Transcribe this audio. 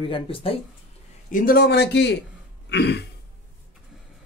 కనిపిస్తాయి. ఇందులో మనకి.